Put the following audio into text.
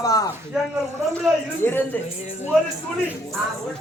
எங்கள் உடம்புல இருந்து ஒரு துணி.